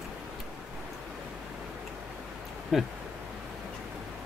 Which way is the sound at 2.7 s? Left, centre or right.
Centre.